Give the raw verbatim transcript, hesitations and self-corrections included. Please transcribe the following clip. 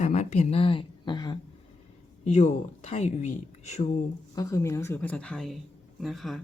สามารถเปลี่ยนได้นะคะ有泰语书ก็คือมีหนังสือภาษาไทยนะคะ。